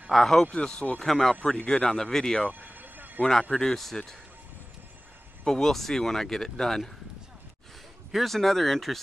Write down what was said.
I hope this will come out pretty good on the video when I produce it, but we'll see when I get it done. Here's another interesting